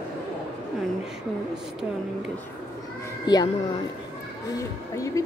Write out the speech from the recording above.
And Short Sterling is... Yeah, I'm alright. Are you?